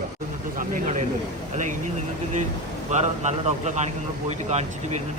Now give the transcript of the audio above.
നിങ്ങൾക്ക് സമയം കളയരുത്. അല്ല, ഇനി നിങ്ങൾക്കിത് വേറെ നല്ല ഡോക്ടറെ കാണിക്കാൻ നിങ്ങൾ പോയിട്ട് കാണിച്ചിട്ട് വരുന്നുണ്ട്.